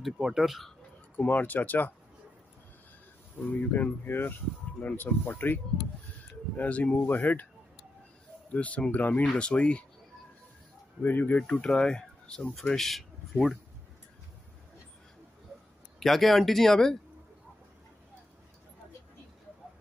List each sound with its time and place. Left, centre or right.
0.0 s speech: centre
1.1 s speech: left
3.4 s speech: left
8.5 s speech: centre
11.0 s speech: left
11.6 s speech: centre
16.0 s speech: centre